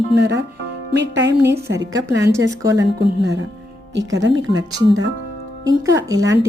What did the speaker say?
మీ టైంని సరిగ్గా ప్లాన్ చేసుకోవాలనుకుంటున్నారా? ఈ కథ మీకు నచ్చిందా? ఇంకా ఇలాంటి